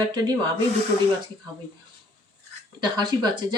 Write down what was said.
একটা ডিম, আমি দুটো ডিম আজকে খাবোই। তা হাসি পাচ্ছে।